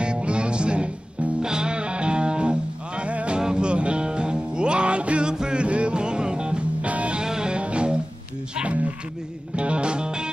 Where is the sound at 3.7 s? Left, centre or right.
Right.